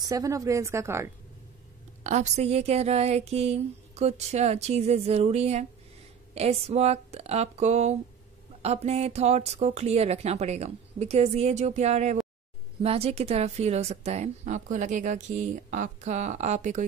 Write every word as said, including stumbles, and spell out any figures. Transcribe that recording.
Seven of ग्रेल्स का card आपसे ये कह रहा है कि कुछ चीज़ें ज़रूरी हैं। इस वक्त आपको अपने थॉट्स को क्लियर रखना पड़ेगा, because ये जो प्यार है वो मैजिक की तरह फील हो सकता है। आपको लगेगा कि आपका आप पे कोई।